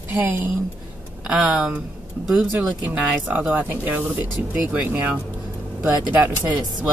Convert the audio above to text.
Pain. Boobs are looking nice, although I think they're a little bit too big right now. But the doctor said it swells.